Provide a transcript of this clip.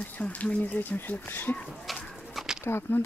Все, мы не за этим сюда пришли. Так, ну.